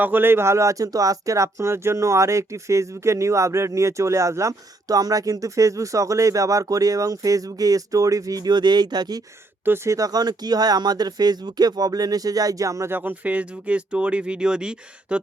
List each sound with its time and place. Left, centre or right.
0.0 s speech: right
9.6 s speech: right
12.9 s speech: right